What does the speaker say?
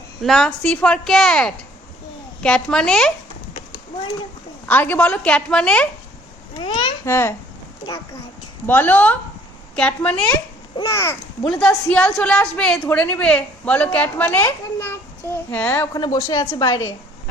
না, C for cat. Cat মানে? আগে বলো ক্যাট মানে? হ্যাঁ, বলো ক্যাট মানে? না। বলে তা শিয়াল চলে আসবে, ধরে নেবে। বলো ক্যাট মানে? হ্যাঁ, ওখানে বসে আছে বাইরে।